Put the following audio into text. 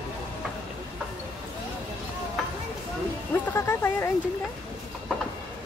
Wis teka kae fire engine kae.